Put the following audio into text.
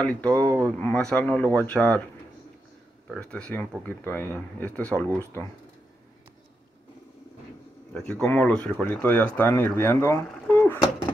Y todo, más sal no le voy a echar, pero este sí un poquito ahí, y este es al gusto. Y aquí como los frijolitos ya están hirviendo. Uf.